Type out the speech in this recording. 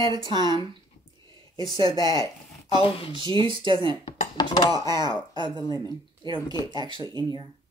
At a time is so that all the juice doesn't draw out of the lemon. It'll get actually in your